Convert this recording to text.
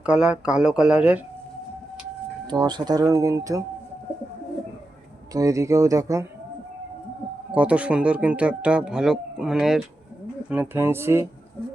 Colour, কালো কালারের, তো অসাধারণ কিন্তু। তো এদিকেও দেখো কত সুন্দর কিন্তু একটা ভালো মানের মানে ফ্যান্সি।